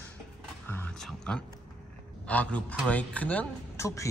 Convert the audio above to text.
아, 잠깐. 아, 그리고 브레이크는 2P.